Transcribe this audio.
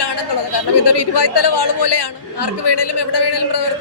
ആണെന്നുള്ളത്. കാരണം ഇതൊരു ഇരുവായ്ത്തല വാള് പോലെയാണ്. ആർക്ക് വേണേലും എവിടെ വേണേലും.